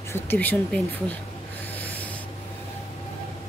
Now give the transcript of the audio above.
সত্যি ভীষণ পেনফুল।